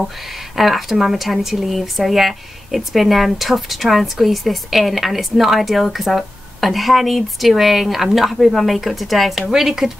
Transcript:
After my maternity leave. So yeah, it's been tough to try and squeeze this in, and it's not ideal because and hair needs doing. I'm not happy with my makeup today, so I really could